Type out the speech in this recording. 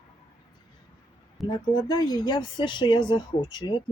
Накладаю я все, що я захочу. І от.